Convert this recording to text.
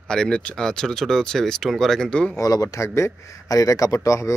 আর এমনি ছোটো ছোটো হচ্ছে স্টোন করা কিন্তু অল ওভার থাকবে। আর এটা কাপড়টা হবে।